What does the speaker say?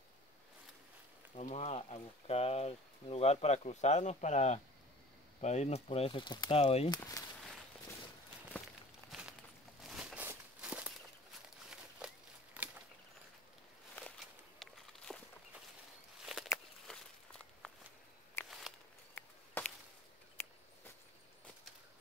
Vamos a buscar un lugar para cruzarnos, para irnos por ese costado ahí.